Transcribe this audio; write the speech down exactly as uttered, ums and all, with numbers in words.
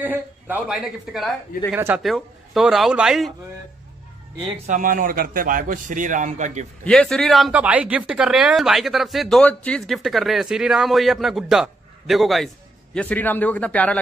राहुल भाई ने गिफ्ट करा है, ये देखना चाहते हो तो राहुल भाई। अब एक सामान और करते भाई को श्री राम का गिफ्ट। ये श्री राम का भाई गिफ्ट कर रहे हैं, भाई की तरफ से दो चीज गिफ्ट कर रहे हैं, श्री राम और ये अपना गुड्डा। देखो गाइस ये श्री राम देखो कितना प्यारा लग।